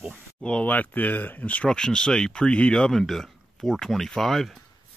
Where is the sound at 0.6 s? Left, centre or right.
Left.